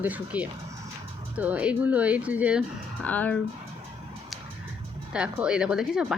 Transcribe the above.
শুকিয়ে। তো এগুলো এই যে, আর দেখো, এই দেখো, দেখেছো?